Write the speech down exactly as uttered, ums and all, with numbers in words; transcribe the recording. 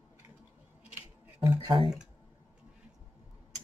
Okay.